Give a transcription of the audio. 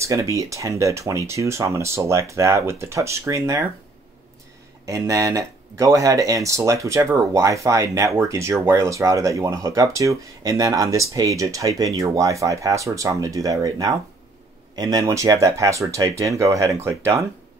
It's going to be Tenda 22, so I'm going to select that with the touch screen there. And then go ahead and select whichever Wi-Fi network is your wireless router that you want to hook up to. And then on this page, type in your Wi-Fi password. So I'm going to do that right now. And then once you have that password typed in, go ahead and click done.